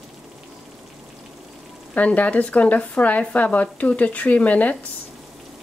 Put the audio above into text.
And that is going to fry for about 2 to 3 minutes.